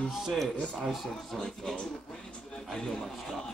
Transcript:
If I said Seinfeld, I know my stuff.